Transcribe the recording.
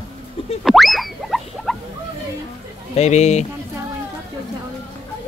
Baby.